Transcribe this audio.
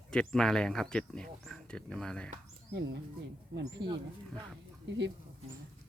7มาแรงครับ7เนี่ย7เนี่ยมาแรง เห็นไหมเหมือนพี่นะ พี่